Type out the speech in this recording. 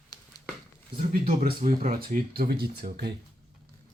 Зробіть добре свою працю і доведіть це, окей?